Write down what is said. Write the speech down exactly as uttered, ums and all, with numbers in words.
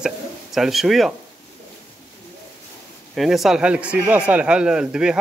تعرف شوية، يعني صالحه للكسيبه، صالحه للذبيحه.